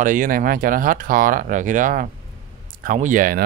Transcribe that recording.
Đi anh em ha, cho nó hết kho đó, rồi khi đó không có về nữa.